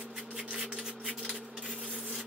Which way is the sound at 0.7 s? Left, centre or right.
Right.